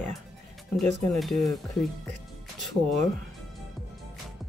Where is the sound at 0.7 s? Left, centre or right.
Centre.